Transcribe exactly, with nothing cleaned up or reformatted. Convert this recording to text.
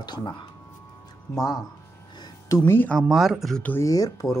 প্রার্থনা। মা, তুমি আমার হৃদয়ের পর।